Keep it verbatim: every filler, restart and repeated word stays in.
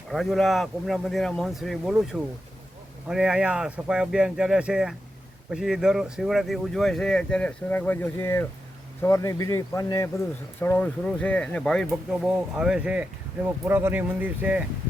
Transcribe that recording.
રાજુલા કુંભના મંદિરના મહંતશ્રી બોલું છું અને અહીંયા સફાઈ અભિયાન ચાલે છે. પછી દર શિવરાત્રિ ઉજવાય છે. અત્યારે સુરાગભાઈ જોશીએ સવારની બીડી પાનને બધું ચડવાનું શરૂ છે અને ભાવિ ભક્તો બહુ આવે છે અને બહુ પુરાતની મંદિર છે.